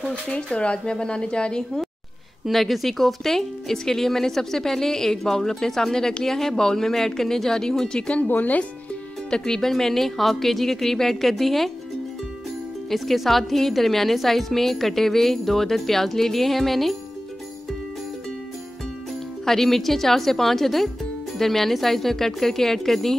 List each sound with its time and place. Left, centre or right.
0.1 s a woman's voice: left
2.5 s speech: centre
8.3 s speech: left
9.3 s speech: centre
12.9 s a woman's voice: centre
19.4 s speech: centre